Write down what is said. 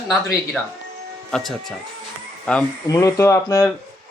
নাদুরি গ্রাম। আচ্ছা আচ্ছা। মূলত আপনার